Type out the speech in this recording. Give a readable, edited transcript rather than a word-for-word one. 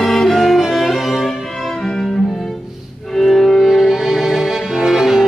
(no speech)